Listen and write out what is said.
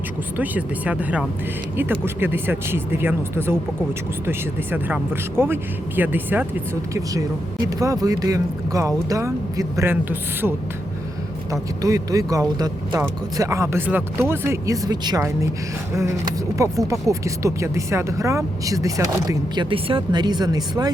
160 грам. І також 56,90 за упаковочку 160 грам вершковий, 50% жиру. І два види гауда від бренду Сот. Так, і той, і той гауда. Так, це без лактози і звичайний. В упаковці 150 грам, 61,50, нарізаний слайс.